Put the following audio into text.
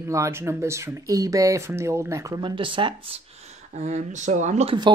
Large numbers from eBay, from the old Necromunda sets. So I'm looking forward.